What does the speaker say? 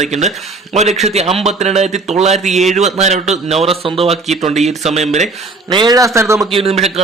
സാധിക്കുന്നുണ്ട്. 1,52,974 വോട്ട് നോറ സ്വന്തമാക്കിയിട്ടുണ്ട് ഈ ഒരു സമയം വരെ. ഏഴാം സ്ഥാനത്ത് നമുക്ക് ഈ ഒരു നിമിഷം.